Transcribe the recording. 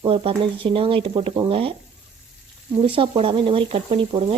ஒரு 15 சின்ன வெங்காயத்தை போட்டுக்கோங்க. முழுசாக போடாமல் இந்த மாதிரி கட் பண்ணி போடுங்க.